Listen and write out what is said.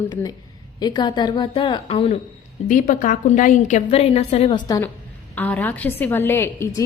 ఉంటుంది. ఇక ఆ తర్వాత అవును, దీప కాకుండా ఇంకెవ్వరైనా సరే వస్తాను. ఆ రాక్షసి వల్లే ఈ